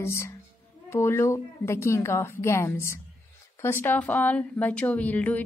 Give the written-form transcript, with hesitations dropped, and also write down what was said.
Polo, the king of games. First of all, bacho, we'll do it.